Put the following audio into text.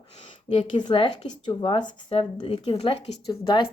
які з легкістю вдасться.